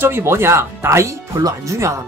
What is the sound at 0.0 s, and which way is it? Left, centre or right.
Speech, right.